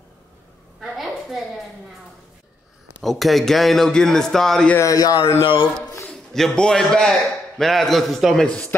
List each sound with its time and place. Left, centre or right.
0.7 s a sound: centre
3.0 s a man's voice: centre
4.7 s speech: left
6.3 s a man's voice: centre